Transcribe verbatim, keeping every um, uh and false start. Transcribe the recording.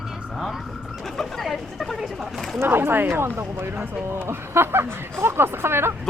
오늘도 이사해요. 운동한다고 막 이러면서 또 갖고 왔어, 카메라?